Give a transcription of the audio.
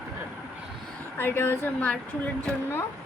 আর এটা হচ্ছে মার চুলের জন্য।